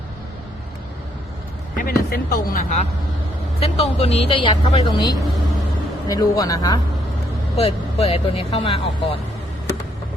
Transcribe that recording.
ให้เป็นเส้นตรงนะคะ เส้นตรงตัวนี้จะยัดเข้าไปตรงนี้ ในรูก่อนนะคะ เปิดไอ้ตัวนี้เข้ามาออกก่อน